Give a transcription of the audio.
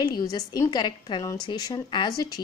Uses incorrect pronunciation as a